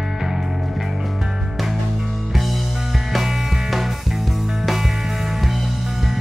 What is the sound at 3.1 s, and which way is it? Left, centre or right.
Music, centre.